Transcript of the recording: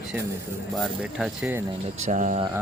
છે મિત્રો, બહાર બેઠા છે ને બચ્ચા.